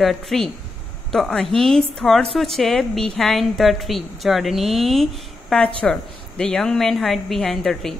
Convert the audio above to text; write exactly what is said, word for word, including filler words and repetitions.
The tree. તો અહીં સ્થળ શું છે? Behind the tree, ઝાડની પાછળ. The young man hide behind the tree.